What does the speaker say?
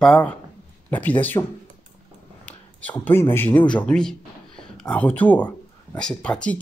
Par lapidation. Est-ce qu'on peut imaginer aujourd'hui un retour à cette pratique?